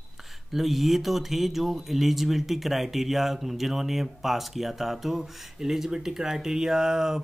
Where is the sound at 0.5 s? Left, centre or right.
Centre.